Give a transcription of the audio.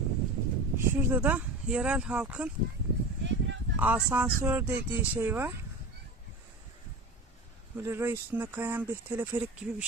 Şurada da yerel halkın asansör dediği şey var. Böyle ray üstünde kayan bir teleferik gibi bir